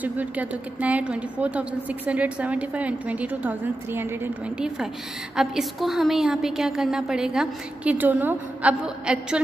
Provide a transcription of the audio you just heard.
Distribute किया तो कितना है 24,675 and 22,325। अब इसको हमें यहाँ पे क्या करना पड़ेगा कि दोनों अब एक्चुअल।